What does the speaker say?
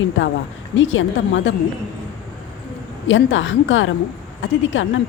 తింటావా? నీకు ఎంత మదము, ఎంత అహంకారము! అతిథికి అన్నం.